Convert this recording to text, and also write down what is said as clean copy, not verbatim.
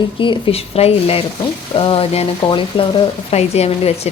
എനിക്ക് fish fry ഇല്ലായിരുന്നു. ഞാൻ കോളിഫ്ലവർ ഫ്രൈ ചെയ്യാൻ വേണ്ടി.